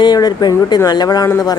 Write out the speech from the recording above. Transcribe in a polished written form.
ഇങ്ങനെയുള്ളൊരു പെൺകുട്ടി നല്ലവളാണെന്ന്.